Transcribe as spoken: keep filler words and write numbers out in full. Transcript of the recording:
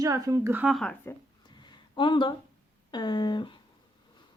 Harfim G harfi. Onda e,